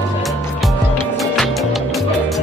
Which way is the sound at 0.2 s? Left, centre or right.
Centre.